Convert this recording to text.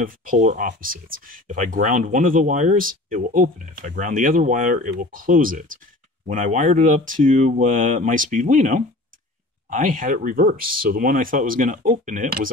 Of polar opposites. If I ground one of the wires, it will open it. If I ground the other wire, it will close it. When I wired it up to my Speeduino, I had it reversed. So the one I thought was going to open it was